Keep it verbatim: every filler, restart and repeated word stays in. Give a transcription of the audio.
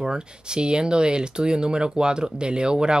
Siguiendo del estudio número cuatro de Leo Brauer.